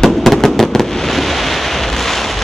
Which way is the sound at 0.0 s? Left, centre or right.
Centre.